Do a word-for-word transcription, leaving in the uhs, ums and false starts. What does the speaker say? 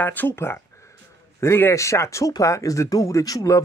Tupac. The nigga that shot Tupac is the dude that you love.